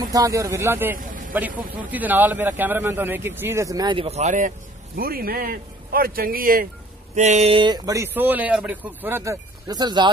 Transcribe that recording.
مٹھاں تے اور ورلاں تے بڑی خوبصورتی دے نال میرا کیمرہ مین تہانوں اک اک چیز اس مینہہ دی وکھا رہیا ہے۔ بوری مینہہ اور چنگی ہے تے بڑی سوہل ہے اور بڑی خوبصورت نسل ذات۔